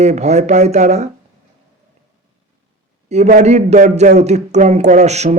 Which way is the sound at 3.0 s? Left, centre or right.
Right.